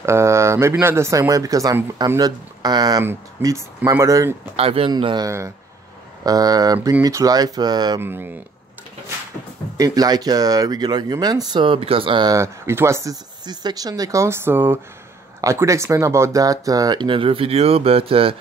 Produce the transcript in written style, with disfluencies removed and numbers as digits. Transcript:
Maybe not the same way, because I'm not meet my mother haven't bring me to life like a regular human. So because it was C-section they call, so I could explain about that in another video. But